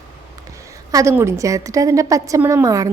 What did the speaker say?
അതും കൂടി ചേർത്തിട്ട് അതിന്റെ പച്ചമണം മാറുന്ന.